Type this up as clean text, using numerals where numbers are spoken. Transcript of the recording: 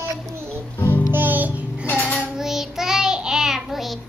Every day, every day, every.